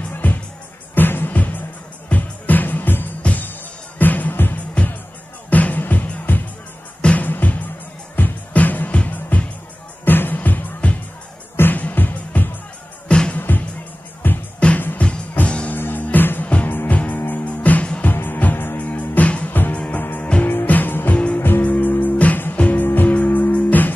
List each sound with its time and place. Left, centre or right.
0.1 s music: left
3.2 s music: left
4.8 s music: left
10.0 s music: left
11.5 s music: left
13.1 s music: centre
13.4 s music: left
14.6 s music: left
15.7 s music: left
18.1 s music: left
18.8 s music: left
20.0 s music: left